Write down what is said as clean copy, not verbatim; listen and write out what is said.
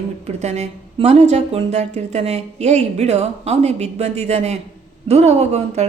ಮುಟ್ಬಿಡ್ತಾನೆ. ಮನೋಜ ಕುಣ್ದಾಡ್ತಿರ್ತಾನೆ. ಏಯ್ ಬಿಡು, ಅವನೇ ಬಿದ್ದು ಬಂದಿದ್ದಾನೆ, ದೂರ ಹೋಗೋ ಅಂತಾಳೆ.